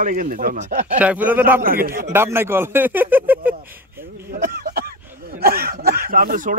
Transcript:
সাইফুলের তো ডাব নাই কল। সামনে।